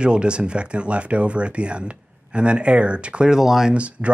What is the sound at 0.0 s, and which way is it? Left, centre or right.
Speech, centre.